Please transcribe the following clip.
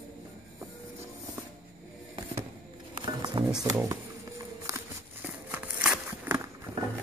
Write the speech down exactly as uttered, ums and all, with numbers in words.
Jetzt haben wir es da.